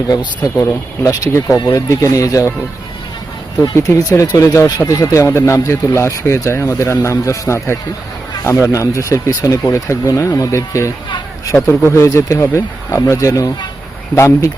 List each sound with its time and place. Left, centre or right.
0.6 s speech: left
3.8 s speech: left
11.5 s speech: centre
11.9 s speech: left